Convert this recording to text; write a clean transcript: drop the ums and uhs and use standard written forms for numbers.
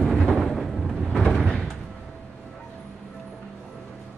(no speech)